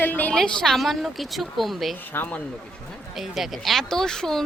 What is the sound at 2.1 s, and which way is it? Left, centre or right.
Speech, centre.